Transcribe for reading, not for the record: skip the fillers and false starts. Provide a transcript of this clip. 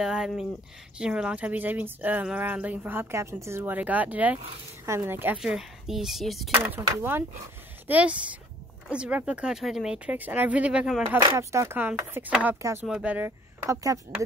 I haven't been searching for a long time because I've been around looking for hubcaps, and this is what I got today. I mean, like after these years of 2021, this is a replica Toyota Matrix, and I really recommend hubcaps.com to fix the hubcaps more better. Hubcaps, the